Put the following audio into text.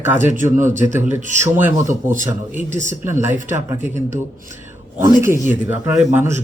কাজের জন্য যেতে হলে সময় মতো পৌঁছানো, এই ডিসিপ্লিন লাইফটা আপনাকে কিন্তু অনেক এগিয়ে দিবে। আপনার মানুষ।